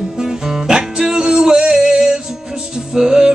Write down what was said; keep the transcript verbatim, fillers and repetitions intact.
Back to the ways of Christopher.